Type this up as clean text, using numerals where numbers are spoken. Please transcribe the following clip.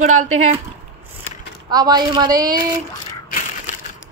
डालते हैं। अब आई हमारे।